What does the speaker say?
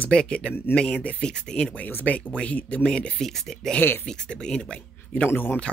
Back at the man that fixed it. Anyway, it was back where the man that fixed it, that had fixed it. But anyway, you don't know who I'm talking.